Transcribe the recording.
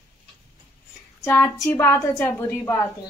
चाहे अच्छी बात हो चाहे बुरी बात हो।